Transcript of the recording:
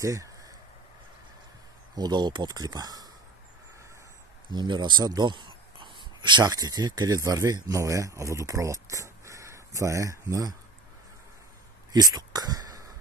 Отдолу под клипа. Намира се до шахтите, където върви новия водопровод. Това е на изток.